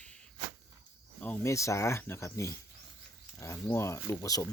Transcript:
น้องเมษานะครับนี่ งัวลูกผสม